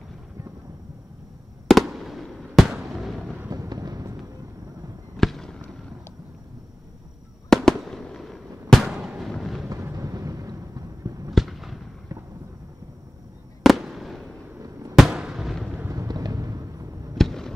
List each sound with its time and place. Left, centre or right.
1.7 s fireworks: centre
3.4 s a sound: right
5.1 s fireworks: centre
7.4 s fireworks: centre
8.8 s a sound: centre
9.3 s thunder: centre
9.9 s a sound: right
11.3 s fireworks: centre
13.6 s fireworks: centre
14.6 s fireworks: right
15.0 s fireworks: centre
15.9 s fireworks: right
17.2 s fireworks: centre